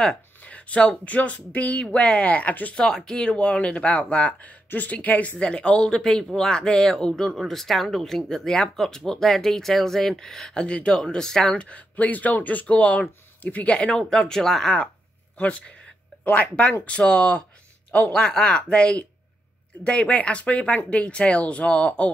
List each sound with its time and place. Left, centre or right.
0.4 s speech: left
2.8 s speech: centre; by 5.3 s left
5.4 s speech: centre
11.9 s speech: left; by 14.8 s centre
15.3 s speech: left